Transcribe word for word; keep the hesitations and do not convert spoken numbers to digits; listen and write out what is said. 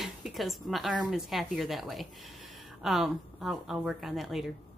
because my arm is happier that way. Um, I'll, I'll work on that later.